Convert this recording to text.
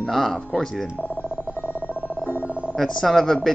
Nah, of course he didn't. That son of a bitch.